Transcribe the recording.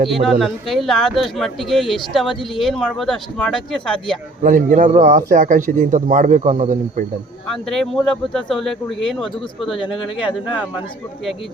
ಏನೋ ನನ್ನ ಕೈಲಿ ಆದಷ್ಟು ಮಟ್ಟಿಗೆ ಎಷ್ಟು ಅವಧಿಲಿ ಏನು ಮಾಡ್ಬೋದು ಅಷ್ಟು ಮಾಡೋಕ್ಕೆ ಸಾಧ್ಯ. ಅಲ್ಲ, ನಿಮ್ಗೆ ಏನಾದರೂ ಆಸೆ ಆಕಾಂಕ್ಷೆ ಇದೆ ಇಂಥದ್ದು ಮಾಡಬೇಕು ಅನ್ನೋದು ನಿಮ್ಮ ಫೀಲ್ಡಲ್ಲಿ? ಅಂದರೆ ಮೂಲಭೂತ ಸೌಲಭ್ಯಗಳಿಗೆ ಏನು ಒದಗಿಸ್ಬೋದು ಜನಗಳಿಗೆ, ಅದನ್ನು ಮನಸ್ಫೂರ್ತಿಯಾಗಿ.